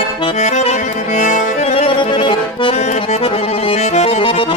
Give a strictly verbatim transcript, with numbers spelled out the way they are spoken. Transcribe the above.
(no speech)